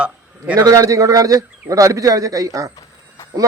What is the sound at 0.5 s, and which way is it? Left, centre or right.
A man's voice, right.